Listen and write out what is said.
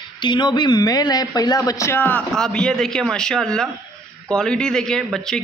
तीनों भी मेल है। पहला बच्चा आप ये देखें, माशाअल्लाह क्वालिटी देखें बच्चे।